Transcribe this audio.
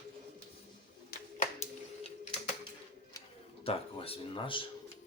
Так, ось він наш.